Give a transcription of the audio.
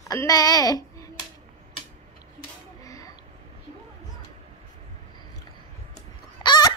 안 돼.